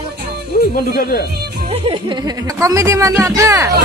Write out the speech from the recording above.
ইমান দুখীয়া যে। কমেডি মানুহ আছে।